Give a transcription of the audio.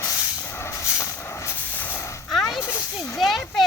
I বৃষ্টি যে।